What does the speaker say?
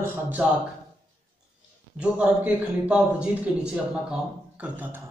हज्जाक, जो अरब के खलीफा वजीद के नीचे अपना काम करता था।